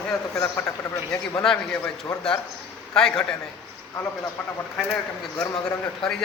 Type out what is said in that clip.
છે તો પેલા ફટાફટ આપણે મેગી બનાવી છે ભાઈ, જોરદાર, કાંઈ ઘટે નહીં. હાલો, પેલા ફટાફટ ખાઈ લે, કેમ કે ગરમા ગરમ જો ઠરી.